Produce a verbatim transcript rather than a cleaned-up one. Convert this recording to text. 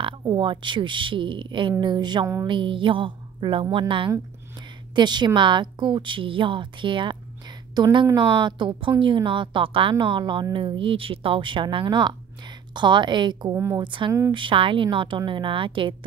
我就是诶女用力要冷么能，但是嘛，估计要贴，tu nâng nó tu phong như nó tỏ cá nó lò nữ y chỉ tàu sợ nâng nó khó ê cú mù chân sai li nó cho nữ na chế.